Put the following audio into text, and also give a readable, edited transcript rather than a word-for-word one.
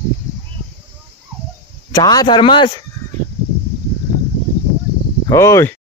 चाह थर्मस। ओए।